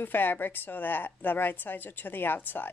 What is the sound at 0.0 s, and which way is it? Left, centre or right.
A woman's voice, left.